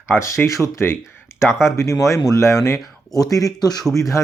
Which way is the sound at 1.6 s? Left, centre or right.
Left.